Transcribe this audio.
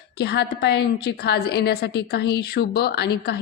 की हातपायांची खाज येण्यासाठी काही शुभ आणि काही.